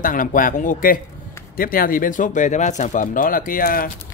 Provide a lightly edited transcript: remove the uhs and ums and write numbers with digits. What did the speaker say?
Tặng làm quà cũng ok. Tiếp theo thì bên shop về cho bác sản phẩm đó là cái.